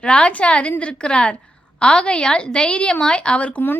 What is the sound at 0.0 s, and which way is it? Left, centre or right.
A woman's voice, left.